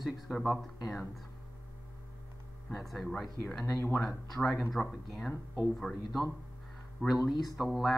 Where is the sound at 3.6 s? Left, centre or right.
Left.